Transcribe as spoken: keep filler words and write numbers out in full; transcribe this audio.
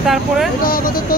তারপরে এটা আমাদের।